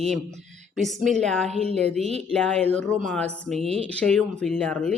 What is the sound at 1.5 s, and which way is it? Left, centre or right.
Speech, right.